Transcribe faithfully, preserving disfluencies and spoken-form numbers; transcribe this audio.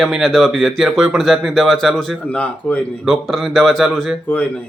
મહિના દવા પીધી. અત્યારે કોઈ પણ જાતની દવા ચાલુ છે? ના, કોઈ નહીં. ડોક્ટરની દવા ચાલુ છે? કોઈ નહીં.